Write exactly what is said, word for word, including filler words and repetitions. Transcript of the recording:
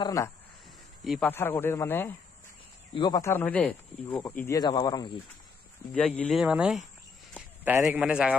না, ই পাথার গোটের মানে ইগো পাথার নহয় দে, ইগো ইদিয়া যাবা পারং কি, ইদিয়া গিলে মানে ডাইরেক্ট মানে জাগা।